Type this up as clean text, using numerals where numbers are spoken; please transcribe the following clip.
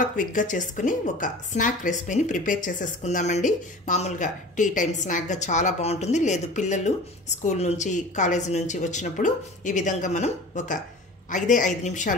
క్విక్గా చేసుకుని ఒక స్నాక్ రెసిపీని ప్రిపేర్ చేసేసుకుందామండి. మామూలుగా టీ టైం స్నాక్గా చాలా బాగుంటుంది. లేదు పిల్లలు స్కూల్ నుంచి కాలేజ్ నుంచి వచ్చినప్పుడు ఈ విధంగా మనం ఒక 5 నిమిషాలు.